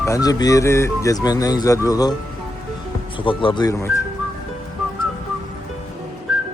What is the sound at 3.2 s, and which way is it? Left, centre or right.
Speech, centre.